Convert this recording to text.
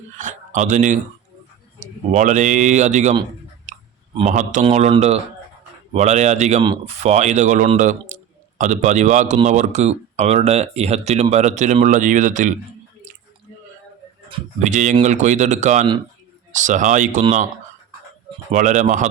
അതിന് വളരെയധികം മഹത്വങ്ങളുണ്ട്, വളരെയധികം ഫായിദകളുണ്ട്. അത് പതിവാക്കുന്നവർക്ക് അവരുടെ ഇഹത്തിലും പരത്തിലുമുള്ള ജീവിതത്തിൽ വിജയങ്ങൾ കൊയ്തെടുക്കാൻ സഹായിക്കുന്ന വളരെ.